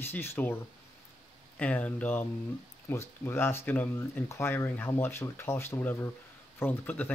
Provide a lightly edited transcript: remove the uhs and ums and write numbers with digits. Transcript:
store and was asking them, inquiring how much it would cost or whatever for them to put the thing.